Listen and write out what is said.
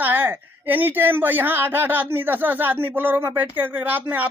है। Any time यहाँ 8-8 आदमी 10-10 आदमी बोलेरो में बैठ के रात में।